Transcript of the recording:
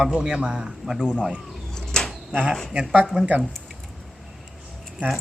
พวกนี้มาดูหน่อย นะฮะอย่างปลั๊กเหมือนกัน นะ